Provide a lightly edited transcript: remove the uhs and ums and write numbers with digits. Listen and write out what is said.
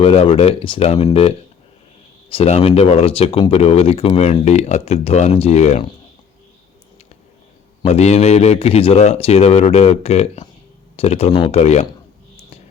അവിടെ ഇസ്ലാമിന്റെ വളർച്ചയ്ക്കും പുരോഗതിക്കും വേണ്ടി അത്യധ്വാനം ചെയ്യുകയാണ്. മദീനയിലേക്ക് ഹിജ്റ ചെയ്തവരുടെയൊക്കെ ചരിത്രം നമുക്കറിയാം.